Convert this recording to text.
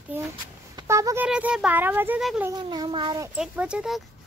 पापा कह रहे थे 12 बजे तक, लेकिन हम आ रहे 1 बजे तक।